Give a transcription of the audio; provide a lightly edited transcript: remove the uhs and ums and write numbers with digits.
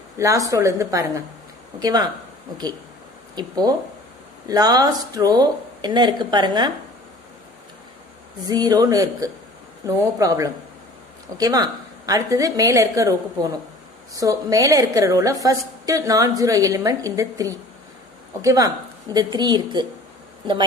Last ரோல இருந்து பாருங்க. ஓகேவா? ஓகே, இப்போ லாஸ்ட் ரோ என்ன இருக்கு பாருங்க, 0ன்னு இருக்கு. No problem. ஓகேவா? அடுத்தது மேல இருக்க ரோக்கு போகணும். ஸோ மேல இருக்கிற ரோல ஃபர்ஸ்ட் நான் ஜீரோ எலிமெண்ட் இந்த 3. ஓகேவா? இந்த 3 இருக்கு. இந்த.